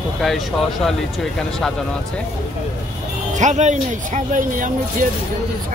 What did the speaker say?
প্রায় শ শ লিচু এখানে সাজানো আছে। সাজাই নেই, সাজাই নেই, আমি দিয়ে দিচ্ছি।